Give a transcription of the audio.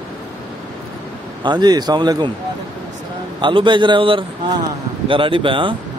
हाँ जी, अस्सलाम वालेकुम। आलू बेच रहे हैं उधर? हाँ। गराड़ी पे। हाँ।